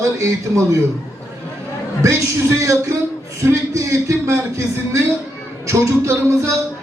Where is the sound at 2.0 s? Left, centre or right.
Right.